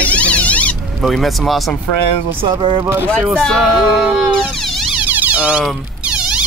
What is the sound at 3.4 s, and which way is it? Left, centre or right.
Speech, centre.